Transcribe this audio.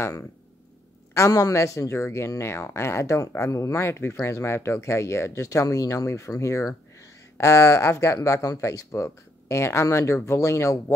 I'm on Messenger again now. I mean, we might have to be friends. I might have to okay you. Just tell me you know me from here. I've gotten back on Facebook, and I'm under Valena